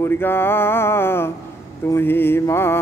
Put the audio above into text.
दुर्गा तू ही माँ।